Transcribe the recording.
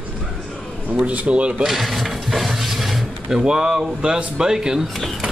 And we're just gonna let it bake. And while that's baking,